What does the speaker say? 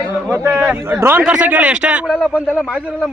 ಮತ್ತೆ ಡ್ರೋನ್ ಕರ್ಸಕ್ಕೆ ಹೇಳಿ ಅಷ್ಟೇ. ಬಂದೆಲ್ಲ ಮಾಜರೆಲ್ಲ.